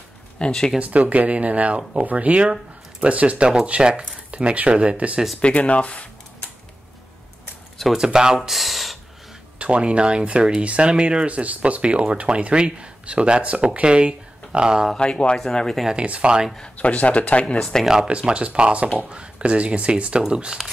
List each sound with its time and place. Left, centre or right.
0.4 s speech: centre
0.7 s speech: right
5.4 s speech: left
7.9 s speech: centre
8.4 s speech: centre
9.6 s speech: right
15.0 s speech: left
16.1 s speech: right
16.7 s speech: left
17.6 s speech: centre
18.0 s speech: right
20.2 s speech: centre